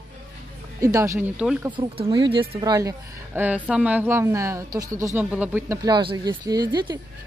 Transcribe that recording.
И даже не только фрукты. В мое детство брали самое главное, то, что должно было быть на пляже, если есть дети.